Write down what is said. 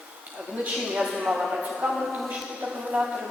Вночі я знімала на цю камеру, тому що тут акумулятори.